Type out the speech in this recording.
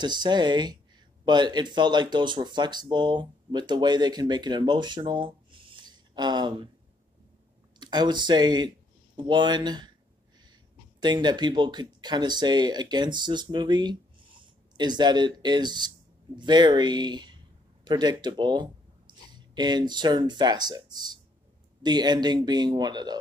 to say, but it felt like those were flexible with the way they can make it emotional. I would say one thing that people could kind of say against this movie is that it is very predictable in certain facets, the ending being one of